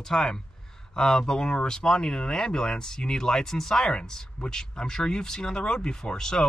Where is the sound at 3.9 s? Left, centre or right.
Left.